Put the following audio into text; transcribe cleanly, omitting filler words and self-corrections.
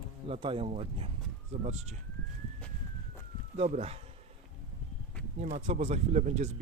Latają ładnie. Zobaczcie. Dobra. Nie ma co, bo za chwilę będzie zbiór.